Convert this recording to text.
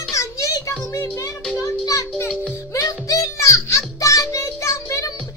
ညီတောင်မင်းမင်းပြောတတ်တယ်မင်းတိလာအတားတဲ့မင်း။